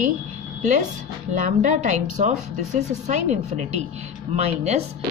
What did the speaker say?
Plus lambda times of this is sine infinity minus.